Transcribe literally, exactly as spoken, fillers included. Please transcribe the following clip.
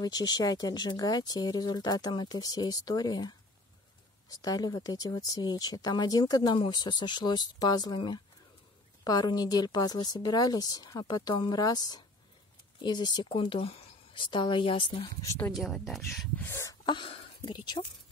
Вычищать, отжигать. И результатом этой всей истории стали вот эти вот свечи. Там один к одному все сошлось с пазлами. Пару недель пазлы собирались, а потом раз, и за секунду стало ясно, что делать дальше. Ах, горячо.